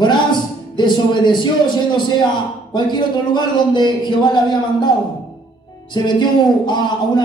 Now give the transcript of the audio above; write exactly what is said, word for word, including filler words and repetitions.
Jonás desobedeció yéndose a cualquier otro lugar donde Jehová le había mandado. Se metió a, a una